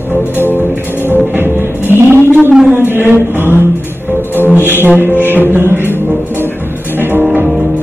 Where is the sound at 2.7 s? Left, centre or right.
Right.